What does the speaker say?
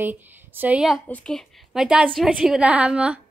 So yeah, let's get my dad's ready with a hammer.